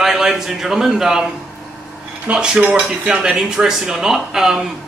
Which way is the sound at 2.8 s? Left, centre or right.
Centre.